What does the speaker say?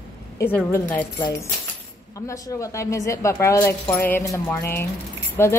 It's a really nice place. I'm not sure what time is it, but probably like 4 a.m. in the morning. But